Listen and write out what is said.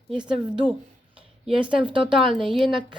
Jestem w dół. Jestem w totalnej, jednak.